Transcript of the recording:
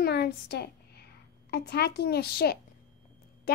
Monster attacking a ship.